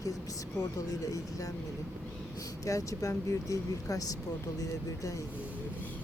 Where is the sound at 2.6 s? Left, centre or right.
Left.